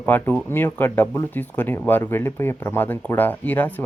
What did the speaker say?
పాటు మీ యొక్క డబ్బులు తీసుకొని వారు వెళ్ళిపోయే ప్రమాదం కూడా ఈ రాశి.